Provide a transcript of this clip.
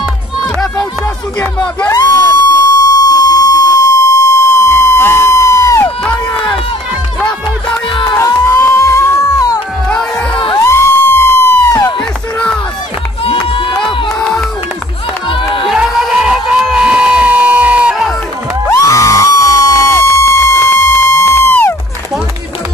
Rafał, czasu nie ma! Dajesz! Rafał, dajesz! Dajesz! Jeszcze raz! Rafał!